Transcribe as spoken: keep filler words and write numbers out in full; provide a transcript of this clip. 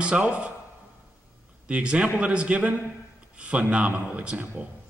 Himself, the example that is given, phenomenal example.